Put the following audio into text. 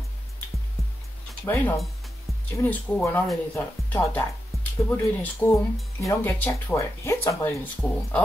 But you know, even in school, we're not really taught that. People do it in school, you don't get checked for it. You hit somebody in school.